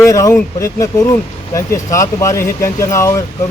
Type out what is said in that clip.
राहून प्रयत्न करून त्यांचे 7 बारे हे त्यांच्या नावावर करून.